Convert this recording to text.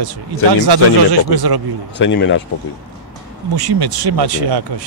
I tak za dużo żeśmy zrobili. Cenimy nasz pokój. Musimy trzymać się jakoś.